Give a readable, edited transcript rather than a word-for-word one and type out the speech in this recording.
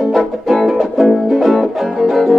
(no speech)